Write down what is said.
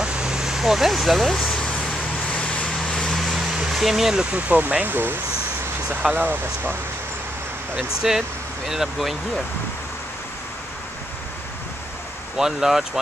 Oh, there's Zellers. We came here looking for Mangoes, which is a halal restaurant. But instead, we ended up going here. One large, one